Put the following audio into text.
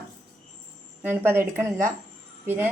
ഞാനിപ്പോൾ അത് എടുക്കണില്ല. പിന്നെ.